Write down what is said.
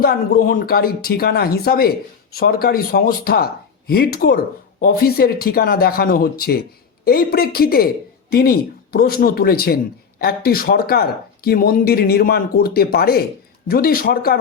অনুদান গ্রহণকারীর ঠিকানা হিসাবে সরকারি সংস্থা হিডকোর অফিসের ঠিকানা দেখানো হচ্ছে। এই প্রেক্ষিতে তিনি প্রশ্ন তুলেছেন, একটি সরকার কি মন্দির নির্মাণ করতে পারে? যদি সরকার